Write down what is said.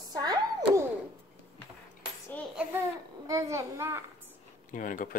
Shiny. See, it doesn't match. You want to go put